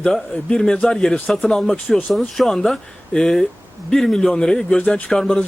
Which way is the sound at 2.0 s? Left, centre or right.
Centre.